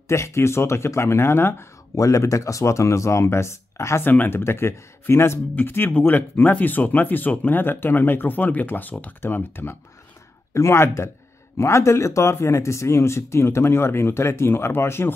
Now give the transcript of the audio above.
تحكي صوتك يطلع من هنا ولا بدك أصوات النظام بس، حسب ما انت بدك. في ناس كتير بيقولك ما في صوت ما في صوت، من هذا بتعمل ميكروفون بيطلع صوتك تمام التمام. المعدل، معدل الإطار في عنا 90 و60 و48 و30 و24.